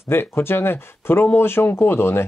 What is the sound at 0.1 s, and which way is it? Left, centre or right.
Speech, left.